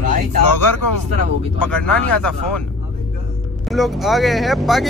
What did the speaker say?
Vlogger को पकड़ना नहीं आता फोन। हम लोग आ गए हैं।